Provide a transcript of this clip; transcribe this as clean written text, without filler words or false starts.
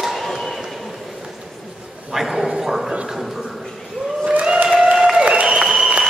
Michael Parker Cooper.